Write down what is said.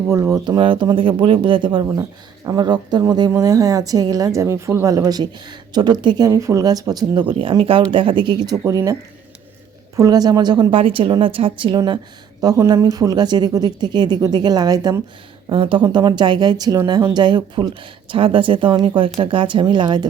বলবো, তোমাদেরকে বলে বোঝাতে পারবো না। আমার রক্তের মধ্যে মনে হয় আছে এগুলা যে আমি ফুল ভালোবাসি। ছোটোর থেকে আমি ফুল গাছ পছন্দ করি। আমি কারোর দেখা দেখি কিছু করি না। ফুল গাছ আমার যখন বাড়ি ছিল না, ছাদ ছিল না, তখন আমি ফুল গাছ এদিক ওদিক থেকে এদিক ওদিকে লাগাইতাম। তখন তো আমার জায়গাই ছিল না। এখন যাই হোক ফুল ছাদ আছে, তাও আমি কয়েকটা গাছ আমি লাগাইতে।